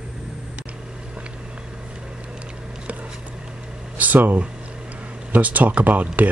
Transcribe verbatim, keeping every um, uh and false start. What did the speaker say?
So, let's talk about